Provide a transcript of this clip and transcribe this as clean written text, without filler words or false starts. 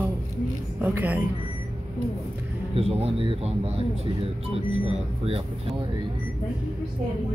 Okay. Because the one that you're talking about, I can see here, it's free up at 80.